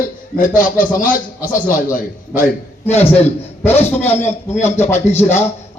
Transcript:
नाहीतर आपला समाज असाच राहील असेल तरच तुम्ही आमच्या पाठीशी राहा.